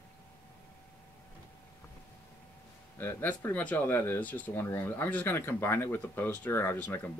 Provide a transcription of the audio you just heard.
That's pretty much all that is, just a Wonder Woman. I'm just going to combine it with the poster, and I'll just make them